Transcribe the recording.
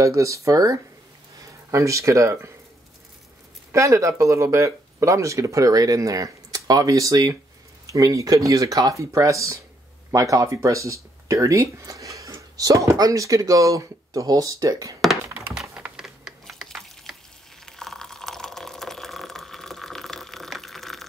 Douglas fir. I'm just gonna bend it up a little bit, but I'm just gonna put it right in there. Obviously, I mean, you could use a coffee press. My coffee press is dirty. So I'm just gonna go the whole stick.